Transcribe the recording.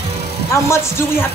How much do we have